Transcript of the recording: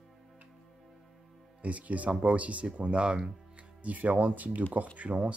Et ce qui est sympa aussi, c'est qu'on a différents types de corpulence.